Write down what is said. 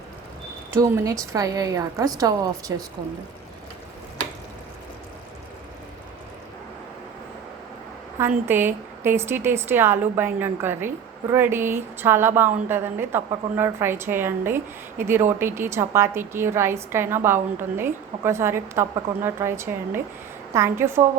2 minutes fry అయ్యాక stove off చేసుకోండి. అంతే, tasty tasty aloo baingan curry ready. చాలా బాగుంటుందండి, తప్పకుండా ట్రై చేయండి. ఇది రోటీకి, చపాతీకి, రైస్కైనా బాగుంటుంది. ఒకసారి తప్పకుండా ట్రై చేయండి. Thank you for.